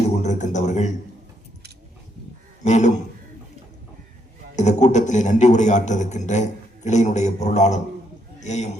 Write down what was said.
கொண்டிருக்கின்றவர்கள், மேலும் இந்த கூட்டத்திலே நன்றி உரையாற்ற இருக்கின்ற கிளையினுடைய பொருளாளர் AM.